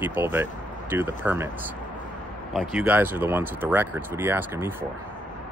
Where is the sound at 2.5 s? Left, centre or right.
Centre.